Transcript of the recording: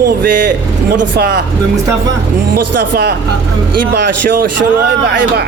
ve Mustafa. Mustafa. Mustafa. Iba show, show, iba, iba.